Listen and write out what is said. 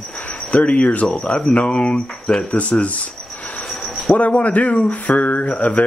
30 years old. I've known that this is what I want to do for a